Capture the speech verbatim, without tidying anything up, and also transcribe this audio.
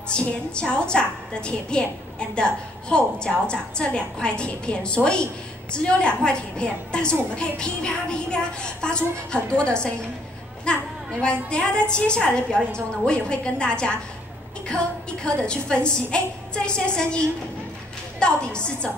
前脚掌的铁片 and 后脚掌这两块铁片，所以只有两块铁片，但是我们可以噼啪噼啪发出很多的声音。那没关系，等一下在接下来的表演中呢，我也会跟大家一颗一颗的去分析，哎，这些声音到底是怎么。